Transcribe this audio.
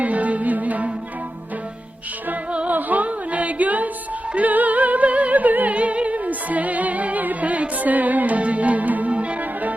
Şahane gözlü bebeğim, seni pek sevdim.